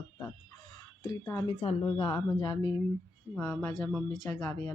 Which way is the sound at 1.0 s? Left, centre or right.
Centre.